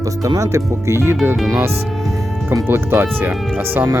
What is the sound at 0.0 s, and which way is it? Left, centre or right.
Speech, right.